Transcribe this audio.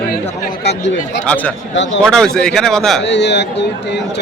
কাক দিবেন। আচ্ছা, কটা হয়েছে এখানে বাধা? এই 1 2 3।